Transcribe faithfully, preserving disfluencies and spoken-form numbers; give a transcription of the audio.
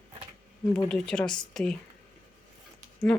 Будуть рости. Ну,